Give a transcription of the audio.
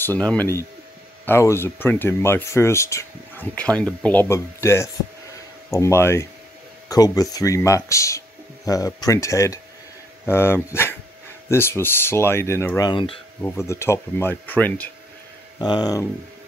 And how many hours of printing, my first kind of blob of death on my Kobra 3 Max print head. This was sliding around over the top of my print.